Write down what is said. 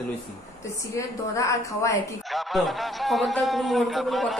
লইছি। তো সিগারেট ধরা আর খাওয়া একই। খবরদার, কোনো মুহূর্তে কোনো কথা।